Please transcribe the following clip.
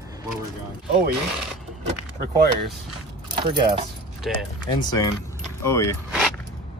Where we're going. OE requires for gas. Damn. Insane. OE.